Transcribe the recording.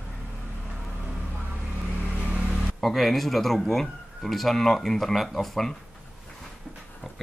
Oke, ini sudah terhubung, tulisan no internet open. Oke.